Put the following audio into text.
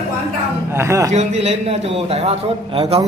Quan trọng. Trường thì lên chỗ Thái Hòa suốt. Không.